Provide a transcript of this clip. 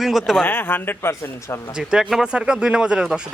করতে পারবে। হ্যাঁ, 100% ইনশাল্লাহ। জি, তো এক নম্বর স্যার, দুই নম্বর যেটা দর্শক।